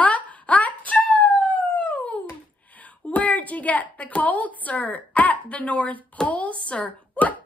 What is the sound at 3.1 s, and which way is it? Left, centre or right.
A woman's voice, left.